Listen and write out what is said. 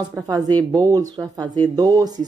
Para fazer bolos, para fazer doces.